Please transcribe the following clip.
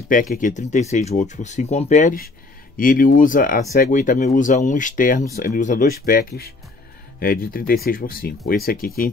Pack aqui é 36 volts por 5 amperes. E ele usa, a Segway também usa um externo, ele usa dois packs de 36 por 5. Esse aqui que é